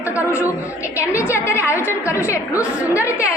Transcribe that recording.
કરું છું કે એમને જે અત્યારે આયોજન કર્યું છે, એટલું સુંદર રીતે.